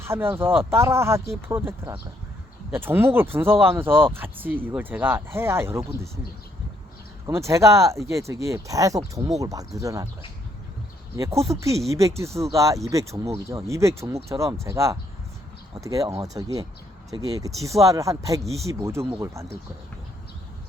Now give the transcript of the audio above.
하면서 따라하기 프로젝트를 할 거예요. 종목을 분석하면서 같이 이걸 제가 해야 여러분들 실력. 그러면 제가 이게 저기 계속 종목을 막 늘어날 거예요. 이게 코스피 200 지수가 200 종목이죠. 200 종목처럼 제가 어떻게 저기 그 지수화를 한 125 종목을 만들 거예요.